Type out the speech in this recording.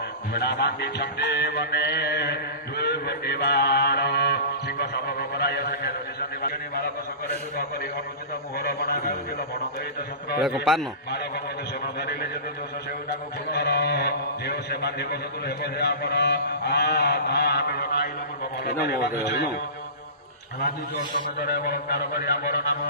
ଘୋଡ଼ା ବାନ୍ଧିଛନ୍ତି ବନେ ଦୁଇ ଗୋଟି ବାର। ସିଂହ ଶାବକ ପରାୟ ସାଙ୍ଗେ ଯଦି ବାଳକ ସଙ୍ଗରେ ଯୁଦ୍ଧ କରି ଅନୁଚିତ ମୋହର ବଣା ଖାଉଥିଲେ ବଣ ଦଇତ ଶସ୍ତ୍ର। ଏଟା କଣ ପାନ? ବାଳକ ଦୋଷ ନ ଧରିଲେ ଯେତେ ଦୋଷ ସେଉଟାକୁ ଫୁଲର ଯେଉଁ ସେ ବାନ୍ଧିବ ଶତ୍ରୁ ହେବ ସେ ଆମର। ଆ ତାହା ଆମେ ଜଣାଇଲୁ ପୂର୍ବ ଭଲ ଏଇଟା ମୋ ନୁହଁ। ବାନ୍ଧିଛୁ ଅଶ୍ୱମେଧରେ ବଳତ୍କାର କରି ଆମର ନାମ।